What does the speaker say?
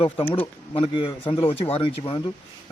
తమ్ముడు మనకి సందులో వచ్చి వార్నింగ్ ఇచ్చిపోయినారు.